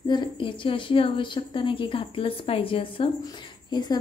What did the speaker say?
जर याची अशी आवश्यकता नाही की घातलंच पाहिजे असं. हे सर्व.